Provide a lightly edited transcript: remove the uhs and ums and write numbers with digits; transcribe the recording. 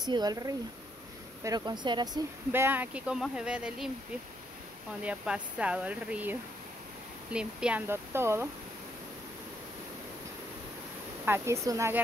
Sido el río, pero con ser así, vean aquí cómo se ve de limpio, donde ha pasado el río, limpiando todo. Aquí es una